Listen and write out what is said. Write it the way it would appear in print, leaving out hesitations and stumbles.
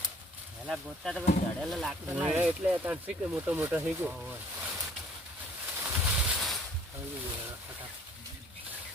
વહેલા ગોતતા તો પણ જડેલો લાગતો નહીં. એટલે તાણ શીખે મોટો મોટો થઈ ગયો. હોવે.